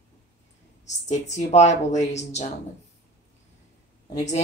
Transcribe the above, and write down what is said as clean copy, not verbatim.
Stick to your Bible, ladies and gentlemen. An example.